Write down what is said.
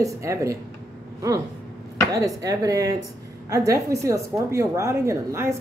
It's evident. That is evident. I definitely see a Scorpio riding in a nice